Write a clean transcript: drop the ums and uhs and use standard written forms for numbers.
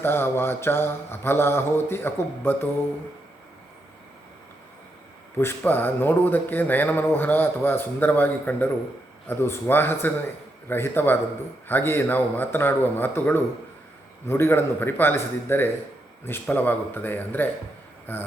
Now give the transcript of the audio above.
ವಾಚಾ ಅಫಲಾ ಹೋತಿ ಅಕುಬ್ಬತೋ. ಪುಷ್ಪ ನೋಡುವುದಕ್ಕೆ ನಯನ ಮನೋಹರ ಅಥವಾ ಸುಂದರವಾಗಿ ಕಂಡರೂ ಅದು ಸುವಾಸನೆ ರಹಿತವಾದದ್ದು. ಹಾಗೆಯೇ ನಾವು ಮಾತನಾಡುವ ಮಾತುಗಳು ನುಡಿಗಳನ್ನು ಪರಿಪಾಲಿಸದಿದ್ದರೆ ನಿಷ್ಫಲವಾಗುತ್ತದೆ. ಅಂದರೆ.